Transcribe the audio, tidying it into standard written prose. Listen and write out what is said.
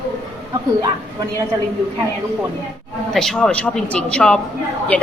ก็คืออ่ะวันนี้เราจะรีวิวแค่นี้ทุกคน แต่ชอบชอบจริง ๆ ชอบยา